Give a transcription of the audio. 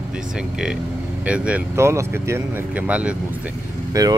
Dicen que es de todos los que tienen el que más les guste. Pero